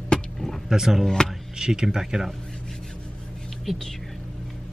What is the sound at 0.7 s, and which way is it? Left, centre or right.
Speech, centre.